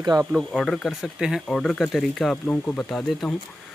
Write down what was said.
का आप लोग ऑर्डर कर सकते हैं। ऑर्डर का तरीका आप लोगों को बता देता हूँ।